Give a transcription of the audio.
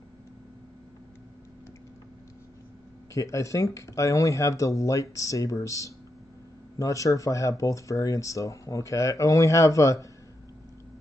Okay, I think I only have the lightsabers. Not sure if I have both variants though. Okay, I only have